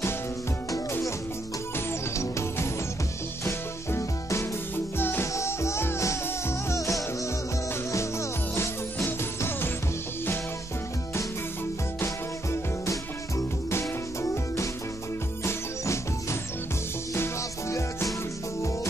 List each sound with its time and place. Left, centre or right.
2.1 s music: left
5.3 s music: left
13.7 s music: left